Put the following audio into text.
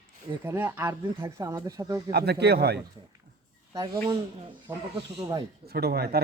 এখানে 8 দিন থাকছে আমাদের সাথেও কিছু আপনার কে হয়? তার যেমন সম্পর্ক ছোট ভাই। ছোট ভাই। তার।